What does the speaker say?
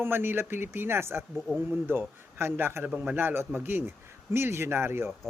Manila, Pilipinas at buong mundo. Handa ka na bang manalo at maging milyonaryo?